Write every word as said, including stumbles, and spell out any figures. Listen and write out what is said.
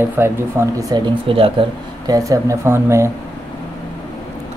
Five G phone की settings पे जाकर कैसे अपने फ़ोन में।